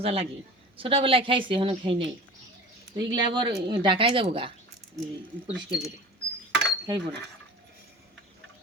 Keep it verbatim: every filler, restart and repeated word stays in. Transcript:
মজা লাগে। ছোটবেলায় খাইছি, এখনো খাই নাই। তো এগুলা আবার ঢাকায় যাবো গা, পরিষ্কার করে খাইবো না।